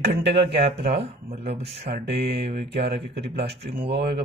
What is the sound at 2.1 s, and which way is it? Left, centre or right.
Speech, right.